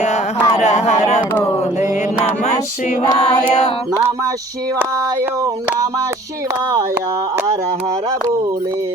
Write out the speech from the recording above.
హర హర భోలే నమః శివాయ. నమ శివాయ, ఓం నమ శివాయ, హర హర బోలే.